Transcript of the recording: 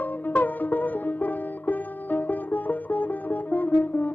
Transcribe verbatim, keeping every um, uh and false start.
(no speech)